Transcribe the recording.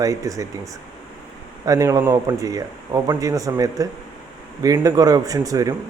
Site settings അത് നിങ്ങളൊന്ന് open ചെയ്യുക. ഓപ്പൺ ചെയ്യുന്ന സമയത്ത് വീണ്ടും കുറേ ഓപ്ഷൻസ് വരും.